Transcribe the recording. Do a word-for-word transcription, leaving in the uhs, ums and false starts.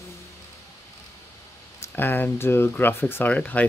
And uh, graphics are at high.